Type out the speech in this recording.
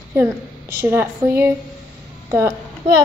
Show that for you. But we have.